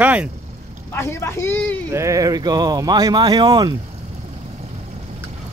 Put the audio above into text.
Kind. Mahi mahi. There we go. Mahi mahi on.